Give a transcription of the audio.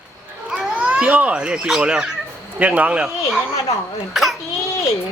ทีโอเรียกทีโอเร็วเรียกน้องเร็ว นี่เห็นมาดอกเอิ้นจี้